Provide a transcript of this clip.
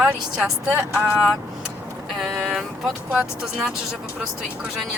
Liściaste, a podkład to znaczy, że po prostu ich korzenie